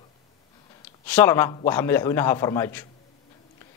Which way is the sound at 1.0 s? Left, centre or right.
Centre.